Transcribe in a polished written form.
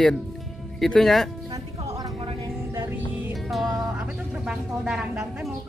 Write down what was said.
Itunya. Nanti kalau orang-orang yang dari tol apa itu gerbang tol Darangdan teh mau ke